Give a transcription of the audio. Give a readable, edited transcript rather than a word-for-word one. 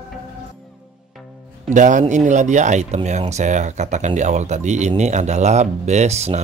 Dan inilah dia item yang saya katakan di awal tadi. Ini adalah base.